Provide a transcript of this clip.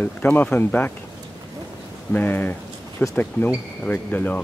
Comme Offenbach, mais plus techno avec de l'orgue.